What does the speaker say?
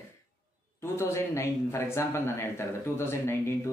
2019 for example ನಾನು ಹೇಳ್ತಾ ಇರೋದು 2019.